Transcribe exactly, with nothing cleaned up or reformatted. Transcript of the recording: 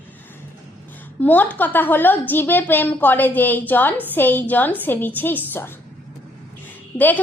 মোট কথা হলো, জীবে প্রেম করে যেই জন, সেই জন সেবিছে ঈশ্বর। দেখ।